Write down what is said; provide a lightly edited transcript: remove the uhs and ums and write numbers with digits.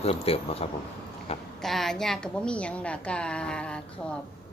เพิ่มเติมบ่ครับผมครับ กะยากก็บ่มีหยังล่ะกะขอบ